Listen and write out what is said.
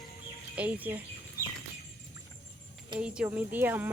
এই যে এই জমি দিয়ে আমরা।